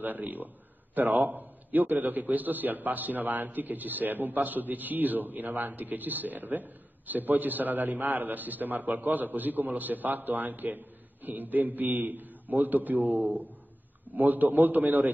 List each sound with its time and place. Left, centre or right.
0.0 s a man's voice: right